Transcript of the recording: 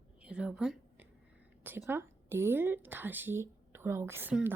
여러분, 제가 내일 다시 돌아오겠습니다.